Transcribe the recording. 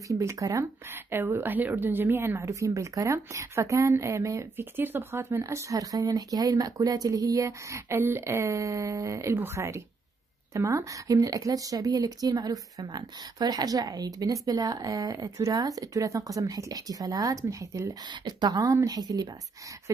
بالكرم، وأهل الأردن جميعا معروفين بالكرم. فكان في كتير طبخات من أشهر خلينا نحكي هاي المأكولات اللي هي البخاري. تمام، هي من الأكلات الشعبية اللي كتير معروفة في معان. فرح أرجع أعيد بالنسبة للتراث، التراث انقسم من حيث الاحتفالات، من حيث الطعام، من حيث اللباس. في.